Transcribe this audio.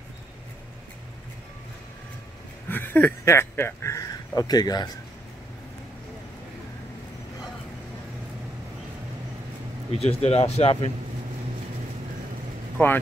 Okay, guys. We just did our shopping. Car.